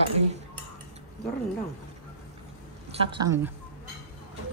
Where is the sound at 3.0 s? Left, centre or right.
Centre.